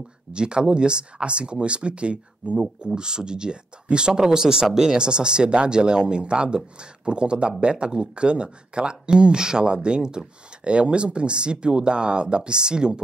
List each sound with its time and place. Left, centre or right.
0.3 s speech: right
2.9 s speech: right